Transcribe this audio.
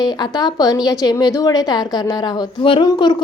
आता आपण याचे मेदूवडे तयार करणार आहोत. वरून कुरकुरीत.